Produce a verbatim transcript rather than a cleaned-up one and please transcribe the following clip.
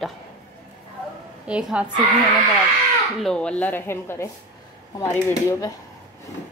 एक हाथ से भी मैंने पढ़ा लो, अल्लाह रहम करे हमारी वीडियो पे।